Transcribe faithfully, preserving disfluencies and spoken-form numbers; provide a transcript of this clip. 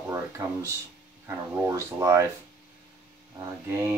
where it comes, kind of roars to life. Uh, gain.